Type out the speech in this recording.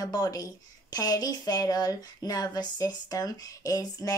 The body. Peripheral nervous system is